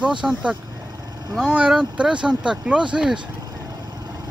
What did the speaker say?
Dos Santa... No, eran tres Santa Clauses.